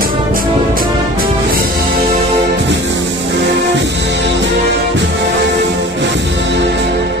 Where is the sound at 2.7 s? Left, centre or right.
Right.